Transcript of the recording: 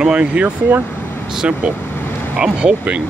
What am I here for? Simple. I'm hoping